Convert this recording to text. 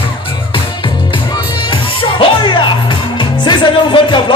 ¡Oiga! Sí, señor, un fuerte aplauso.